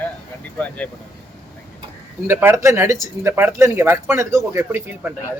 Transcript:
கண்டிப்பாக என்ஜாய் பண்ணுவீங்க. Thank you. இந்த படத்துல நீங்க ஒர்க் பண்ணதுக்கு உங்களுக்கு எப்படி ஃபீல் பண்றீங்க?